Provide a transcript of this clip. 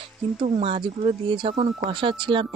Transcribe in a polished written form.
কিন্তু মাছগুলো দিয়ে যখন কষাচ্ছিলাম।